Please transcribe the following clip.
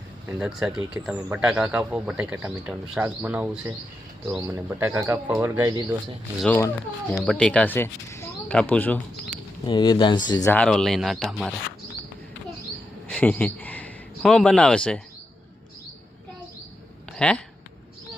અને દક્ષા કહે કે તમે બટાકા કાપો, બટાકા ટમેટાનું શાક બનાવવું છે. તો મને બટાકા કાપવા વળગાવી દીધો છે. જોવો ને, અહીંયા બટેકા છે, કાપું છું. વેદાંશ ઝારો લઈને આટા મારે. શું બનાવે છે? હે?